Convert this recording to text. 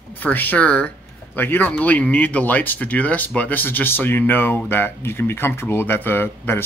For sure, like, you don't really need the lights to do this, but this is just so you know that you can be comfortable that it's